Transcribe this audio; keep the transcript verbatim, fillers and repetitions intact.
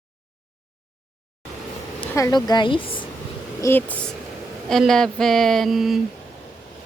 Hello guys, it's eleven.